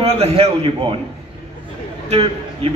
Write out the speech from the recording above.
Whatever the hell you want. Do you.